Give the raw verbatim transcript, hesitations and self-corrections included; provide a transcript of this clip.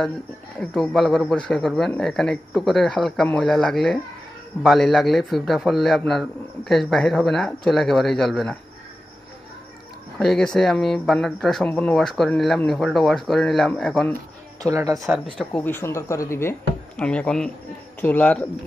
একটু ভালো করে পরিষ্কার করবেন। এখানে একটু করে হালকা ময়লা লাগলে, বালি লাগলে, পিঁপড়া ফললে আপনার গ্যাস বাহির হবে না, চুলা একেবারেই জ্বলবে না। হয়ে গেছে, আমি বার্নারটা সম্পূর্ণ ওয়াশ করে নিলাম, নিফলটা ওয়াশ করে নিলাম। এখন চুলাটার সার্ভিসটা খুবই সুন্দর করে দিবে। আমি এখন চুলার।